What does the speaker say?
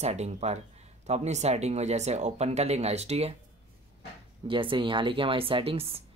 Setting पर। तो अपनी सेटिंग को जैसे ओपन कर लेंगे, ठीक है। जैसे यहाँ लिखे हमारी सेटिंग्स।